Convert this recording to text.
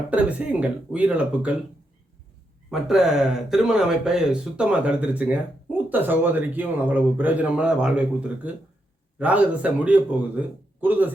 மற்ற விஷயங்கள், உயிரிழப்புகள், மற்ற திருமண அமைப்பை சுத்தமாக தடுத்துருச்சுங்க. மூத்த சகோதரிக்கும் அவ்வளவு பிரயோஜனமான வாழ்வை கொடுத்துருக்கு. ராகு தசை முடிய போகுது. குரு தசை.